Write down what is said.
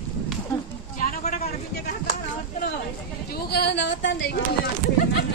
යනකොට කරපිංච ගහක් නවත්තනවා. චූ කරලා නවත්තන්න ඒක.